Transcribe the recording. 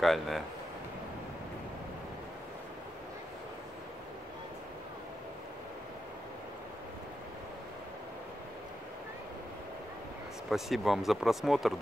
Уникальная. Спасибо вам за просмотр.